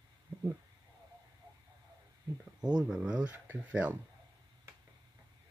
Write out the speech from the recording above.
Owned by Miles Film.